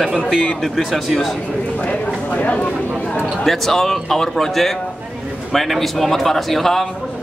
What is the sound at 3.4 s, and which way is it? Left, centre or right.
Speech, centre.